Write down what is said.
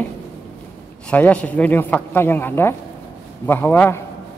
Saya sesuai dengan fakta yang ada bahwa